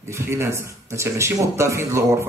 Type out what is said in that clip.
Les freelancers، انت ماشي موظفين الغرفة.